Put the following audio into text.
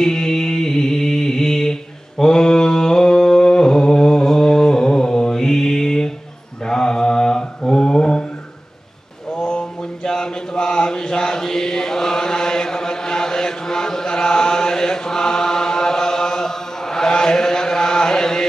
ओ E डा ओम. ॐ मुञ्चामि त्वा हविषा जीवनायकपत्न्यादयक्ष्मादुतरायक्ष्मा. ग्राह्य.